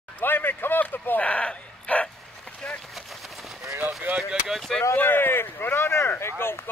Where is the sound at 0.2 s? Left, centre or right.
Left.